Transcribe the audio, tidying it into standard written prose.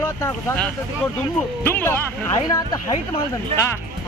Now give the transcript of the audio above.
44 ಸ್ವಾತಂತ್ರ್ಯ ದುಂಬು. ದುಂಬು. ಐನಾತ ಹೈಟ್ ಮಲ್ದನ್.